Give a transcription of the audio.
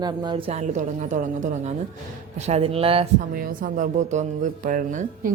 നടന്ന ഒരു ചാനൽ തുടങ്ങാമെന്ന്. പക്ഷെ അതിനുള്ള സമയവും സന്ദർഭവും ഒത്തു വന്നത് ഇപ്പോഴാണ്.